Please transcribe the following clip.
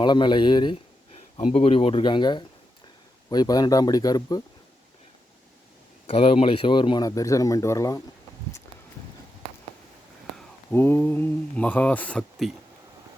மலை மேலே ஏறி அம்புக்குறி போட்டிருக்காங்க. போய் 18ஆம் படி கருப்பு கதகுமலை சிவபெருமானை தரிசனம் பண்ணிட்டு வரலாம். ஓம் மகாசக்தி.